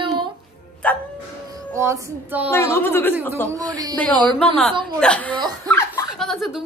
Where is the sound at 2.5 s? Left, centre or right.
Centre.